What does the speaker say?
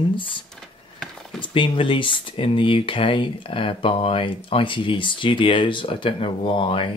It's been released in the UK by ITV Studios. I don't know why.